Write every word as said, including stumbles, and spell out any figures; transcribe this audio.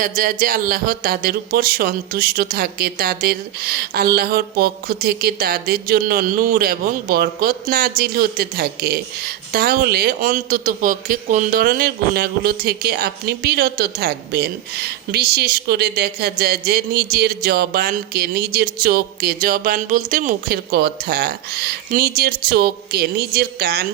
যায় যে আল্লাহ তাদের উপর সন্তুষ্ট থাকে, তাদের আল্লাহর পক্ষ থেকে তাদের জন্য নূর এবং বরকত নাজিল হতে থাকে। তাহলে অন্তত পক্ষে কোন ধরনের গুণাগুলো থেকে আপনি বিরত থাকবেন? বিশেষ করে দেখা যায় যে নিজের জবানকে, নিজের চোখকে, জবান বলতে মুখের কথা, নিজের চোখকে, নিজের কান।